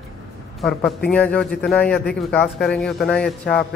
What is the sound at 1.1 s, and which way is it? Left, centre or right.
A man's voice, centre.